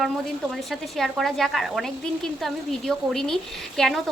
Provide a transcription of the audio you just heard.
জন্মদিন তোমাদের সাথে শেয়ার করা যাক। আর অনেক দিন কিন্তু আমি ভিডিও করিনি, কেন?